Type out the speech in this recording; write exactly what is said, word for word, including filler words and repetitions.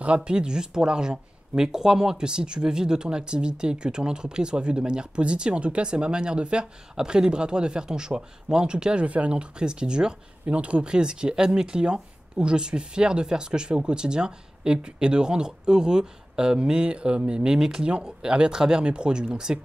rapide, juste pour l'argent. Mais crois-moi que si tu veux vivre de ton activité, que ton entreprise soit vue de manière positive, en tout cas, c'est ma manière de faire. Après, libre à toi de faire ton choix. Moi, en tout cas, je veux faire une entreprise qui dure, une entreprise qui aide mes clients, où je suis fier de faire ce que je fais au quotidien et, et de rendre heureux euh, mes, euh, mes, mes, mes clients à travers mes produits. Donc, c'est